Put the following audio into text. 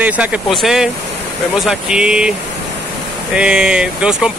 Esa que posee. Vemos aquí dos